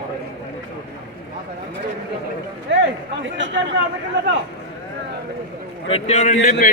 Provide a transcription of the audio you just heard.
പെട്ടി അവിടെ ഉണ്ട്.